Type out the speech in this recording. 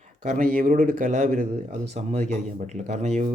കാരണം ഇവരുടെ ഒരു കലാവിരുത് അത് സമ്മതിക്കാതിരിക്കാൻ പറ്റില്ല. കാരണം.